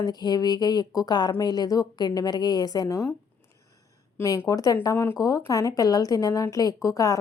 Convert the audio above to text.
అందుకే హెవీగా ఎక్కువ కారం వేయలేదు, ఒక ఎండుమిరగ వేసాను. మేము కూడా తింటామనుకో, కానీ పిల్లలు తినే దాంట్లో ఎక్కువ కారం.